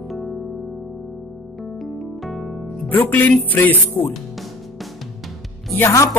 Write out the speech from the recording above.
Brooklyn free school. यहाँ।